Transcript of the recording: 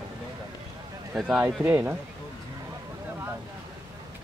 त्याचा i3 आहे ना?